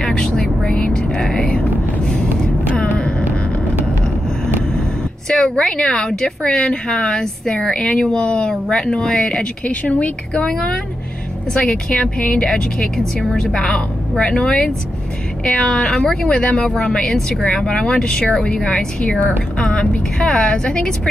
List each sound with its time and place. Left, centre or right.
0.0 s vehicle: centre
0.7 s music: left
1.6 s a sound: centre
5.3 s a woman's voice: centre
9.7 s a woman's voice: left; by 16.4 s centre
16.4 s a woman's voice: centre
20.2 s speech: centre
20.4 s speech: left